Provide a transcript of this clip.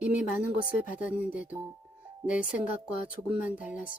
이미 많은 것을 받았는데도 내 생각과 조금만 달라지면.